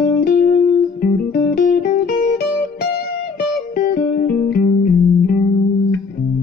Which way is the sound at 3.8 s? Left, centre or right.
Left.